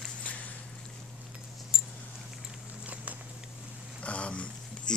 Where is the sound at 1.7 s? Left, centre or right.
Centre.